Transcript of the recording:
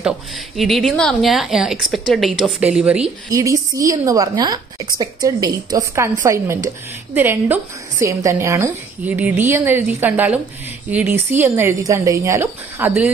കേട്ടോ. EDD എന്ന് പറഞ്ഞാൽ expected date of delivery, EDC എന്ന് പറഞ്ഞാൽ expected date of confinement. ഇത് രണ്ടും സെയിം തന്നെയാണ്. EDD എന്ന് എഴുതി കണ്ടാലും EDC എന്ന് എഴുതി കണ്ടു കഴിഞ്ഞാലും അതിൽ